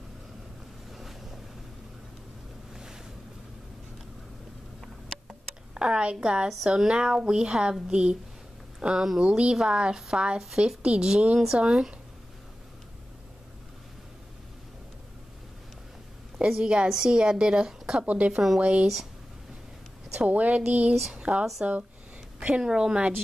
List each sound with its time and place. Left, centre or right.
0.9 s boat: centre
2.7 s boat: centre
5.8 s a woman's voice: centre
16.4 s a woman's voice: centre
18.0 s a woman's voice: right
18.3 s a woman's voice: centre
18.6 s a woman's voice: right
20.2 s a woman's voice: right
21.1 s a woman's voice: centre